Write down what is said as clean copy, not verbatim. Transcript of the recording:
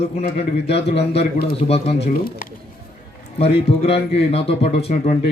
చదువుకున్నటువంటి విద్యార్థులందరికీ కూడా శుభాకాంక్షలు. మరి ఈ ప్రోగ్రాంకి నాతో పాటు వచ్చినటువంటి.